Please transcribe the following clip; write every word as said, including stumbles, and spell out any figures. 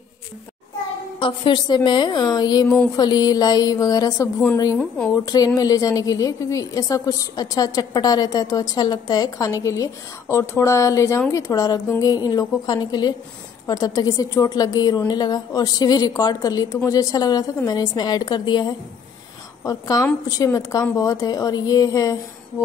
अब फिर से मैं ये मूंगफली, लाई वगैरह सब भून रही हूँ वो ट्रेन में ले जाने के लिए, क्योंकि ऐसा कुछ अच्छा चटपटा रहता है तो अच्छा लगता है खाने के लिए। और थोड़ा ले जाऊंगी, थोड़ा रख दूंगी इन लोगों को खाने के लिए। और तब तक इसे चोट लग गई, रोने लगा और शिवी रिकॉर्ड कर ली, तो मुझे अच्छा लग रहा था तो मैंने इसमें ऐड कर दिया है। और काम पूछे मत, काम बहुत है। और ये है वो।